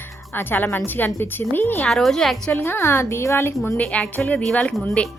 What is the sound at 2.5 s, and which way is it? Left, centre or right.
Music, left.